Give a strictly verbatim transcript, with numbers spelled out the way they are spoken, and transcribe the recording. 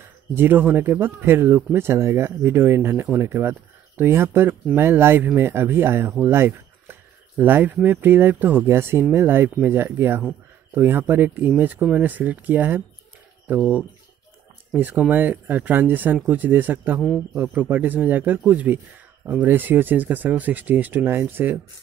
Zero होने के बाद फिर लूप में चलाएगा वीडियो एंड होने के बाद। तो यहाँ पर मैं लाइव में अभी आया हूँ, लाइव लाइव में प्री लाइव तो हो गया, सीन में लाइव में जा गया हूँ। तो यहाँ पर एक इमेज को मैंने सिलेक्ट किया है, तो इसको मैं ट्रांजिशन कुछ दे सकता हूँ प्रॉपर्टीज़ में जाकर, कुछ भी रेशियो चेंज कर सकता हूँ sixteen to nine से।